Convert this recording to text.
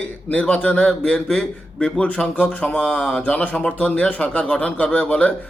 নির্বাচনে বিএনপি বিপুল সংখ্যক জনসমর্থন নিয়ে সরকার গঠন করবে বলে।